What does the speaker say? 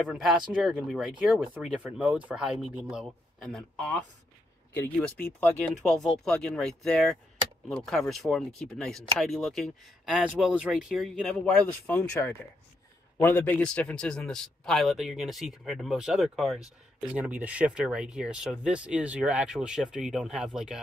And passenger are going to be right here with three different modes for high, medium, low, and then off. Get a USB plug-in, 12-volt plug-in right there. Little covers for them to keep it nice and tidy looking. As well as right here, you can have a wireless phone charger. One of the biggest differences in this Pilot that you're going to see compared to most other cars is going to be the shifter right here. So this is your actual shifter. You don't have like